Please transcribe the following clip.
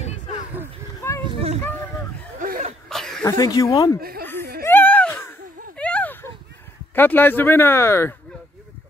I think you won. Yeah! Yeah! Katla is the winner!